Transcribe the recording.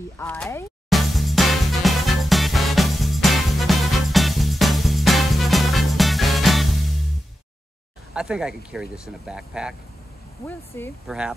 I think I could carry this in a backpack. We'll see. Perhaps.